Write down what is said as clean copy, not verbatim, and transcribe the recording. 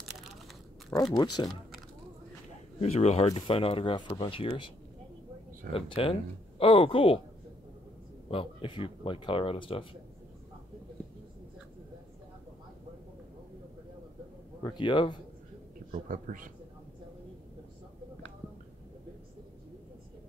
Rod Woodson. He was a real hard to find autograph for a bunch of years. Out of 10. Oh, cool. Well, if you like Colorado stuff. Rookie of Jabrill Peppers.